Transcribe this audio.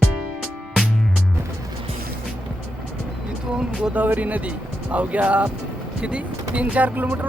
इथून गोदावरी नदी अवघ्या किती 3-4 किलोमीटर.